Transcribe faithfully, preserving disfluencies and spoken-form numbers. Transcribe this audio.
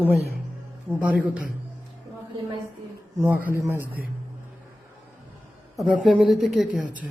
সুমাইয়া, বাড়ি কোথায়? নোয়াখালী মাইজদি। নোয়াখালী মাইজদি। আপনার ফ্যামিলিতে কে কে আছে?